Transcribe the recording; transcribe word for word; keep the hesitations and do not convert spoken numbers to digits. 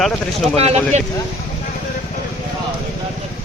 સાડત્રીસ નંબરની ક્વોલિટી.